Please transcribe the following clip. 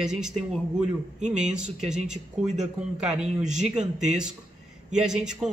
A gente tem um orgulho imenso, que a gente cuida com um carinho gigantesco e a gente